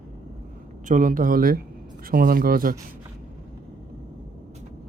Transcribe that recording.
চলুন তাহলে সমাধান করা যাক।